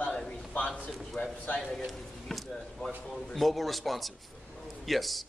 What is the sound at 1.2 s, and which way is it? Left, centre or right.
Speech, left.